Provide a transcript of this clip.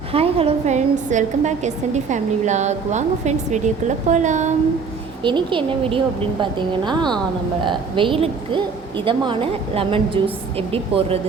Hi hello friends, welcome back SND family vlog. வாங்க friends, வீடியோக்குள்ளே போகலாம். இன்றைக்கி என்ன வீடியோ அப்படின்னு பார்த்தீங்கன்னா, நம்ம வெயிலுக்கு இதமான லெமன் ஜூஸ் எப்படி போடுறது.